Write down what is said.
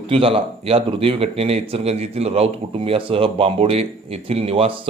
मृत्यू झाला. या दुर्दैवी घटनेने इचलकरंजीतील राऊत कुटुंबियासह बांबोडे येथील निवास.